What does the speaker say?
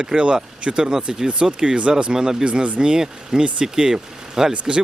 Закрила 14% і зараз ми на бізнес-дні в місті Київ. Галь, скажи,